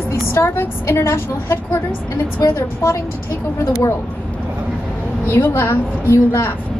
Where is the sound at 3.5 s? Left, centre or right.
Left.